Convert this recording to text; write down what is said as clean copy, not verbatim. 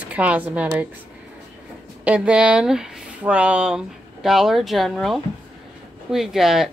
Cosmetics. And then from Dollar General, we got